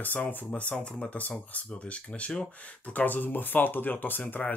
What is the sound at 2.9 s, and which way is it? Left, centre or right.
Speech, left.